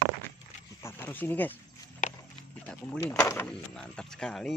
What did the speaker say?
Kita taruh sini guys. Kita kumpulin. Wih, mantap sekali.